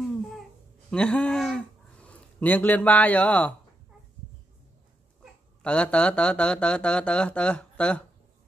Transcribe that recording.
នាងក្លៀនបាយហ៎ទៅទៅទៅទៅទៅទៅទៅទៅទៅ។